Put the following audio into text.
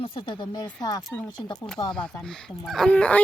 Mısır'da da Melisa suyun içinde kurbağa var zannettim vallahi. Anne.